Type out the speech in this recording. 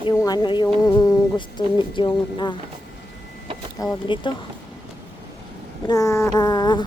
Yung ano, yung gusto ni Jong na tawag dito na.